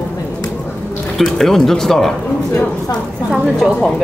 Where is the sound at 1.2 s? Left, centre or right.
Centre.